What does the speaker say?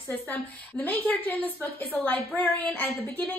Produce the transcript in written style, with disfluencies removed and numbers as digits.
System. The main character in this book is a librarian, and at the beginning